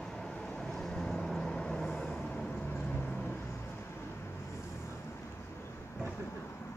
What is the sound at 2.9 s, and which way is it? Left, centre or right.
Vehicle, left.